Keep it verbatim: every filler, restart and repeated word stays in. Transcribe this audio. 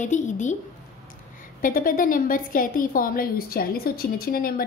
ఇది ఇది పెద్ద పెద్ద నెంబర్స్కి అయితే ఈ ఫార్ములా యూజ్ చేయాలి. సో చిన్న చిన్న నెంబర్.